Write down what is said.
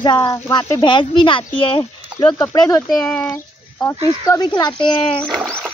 वहाँ पे भैंस भी नहाती है, लोग कपड़े धोते हैं और फिश को भी खिलाते हैं।